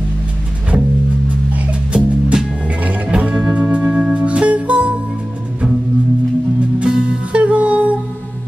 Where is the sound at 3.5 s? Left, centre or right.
Right.